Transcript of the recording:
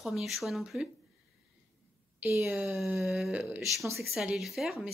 Premier choix non plus. Et je pensais que ça allait le faire, mais